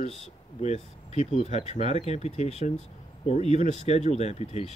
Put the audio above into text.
With people who've had traumatic amputations or even a scheduled amputation.